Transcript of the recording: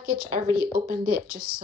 I already opened it just so